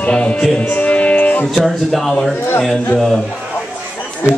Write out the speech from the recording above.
Wild kids. We charged $1, and we